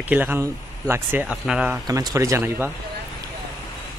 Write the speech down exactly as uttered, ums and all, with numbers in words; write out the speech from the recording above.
কিলাখান লাগছে আপনারা কমেন্টস করে জানাইবা।